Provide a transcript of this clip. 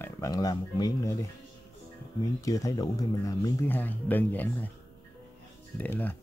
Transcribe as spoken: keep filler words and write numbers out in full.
Bạn làm một miếng nữa đi, một miếng chưa thấy đủ thì mình làm miếng thứ hai, đơn giản thôi, để lên.